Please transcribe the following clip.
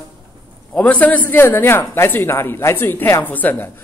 我们生命世界的能量来自于哪里？来自于太阳辐射能。